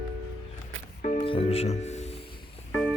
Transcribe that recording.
Także.